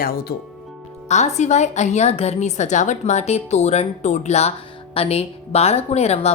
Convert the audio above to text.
આવો તો. આ સિવાય અહીંયા ઘરની સજાવટ માટે તોરણ, ટોડલા અને બાળકોને રમવા.